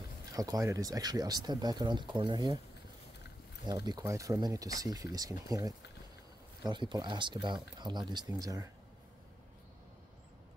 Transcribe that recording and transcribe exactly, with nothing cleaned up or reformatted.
How quiet it is. Actually, I'll step back around the corner here. And I'll be quiet for a minute to see if you guys can hear it. A lot of people ask about how loud these things are.